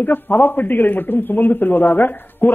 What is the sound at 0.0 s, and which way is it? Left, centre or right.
A man's voice, left.